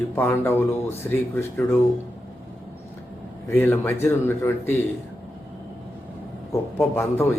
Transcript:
పాండవులు, శ్రీకృష్ణుడు వీళ్ళ మధ్యన ఉన్నటువంటి గొప్ప బంధం.